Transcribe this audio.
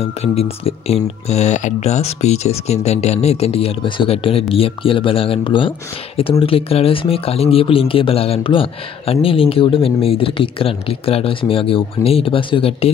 Pending advanced features කියන තැනට යන්න. එතෙන්ට ගියාට පස්සේ ඔය කට්ටියට DApp කියලා බලා ගන්න පුළුවන්. එතන උඩ ක්ලික් කරාට පස්සේ මේ කලින් ගියපු ලින්ක් එක බලා ගන්න පුළුවන්. අන්න ඒ ලින්ක් එක උඩ මෙන්න මේ විදිහට ක්ලික් කරන්න. ක්ලික් කරාට පස්සේ මේ වගේ ඕපන් වෙයි. ඊට පස්සේ ඔය කට්ටිය.